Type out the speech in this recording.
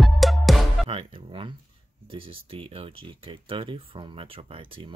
Hi everyone, this is the LG K30 from MetroBuy T.